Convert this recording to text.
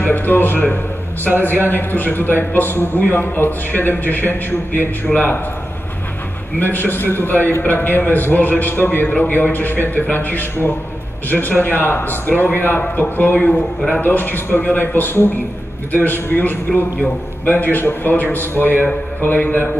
Lektorzy, salezjanie, którzy tutaj posługują od 75 lat. My wszyscy tutaj pragniemy złożyć Tobie, drogi Ojcze Święty Franciszku, życzenia zdrowia, pokoju, radości spełnionej posługi, gdyż już w grudniu będziesz obchodził swoje kolejne